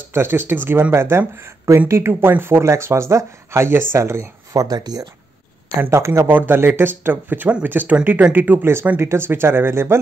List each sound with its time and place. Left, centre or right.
0.1 s speech: right
2.6 s speech: right
4.6 s speech: right
5.9 s speech: right
6.2 s speech: right